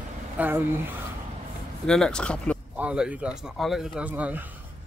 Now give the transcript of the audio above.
In the next couple of, I'll let you guys know.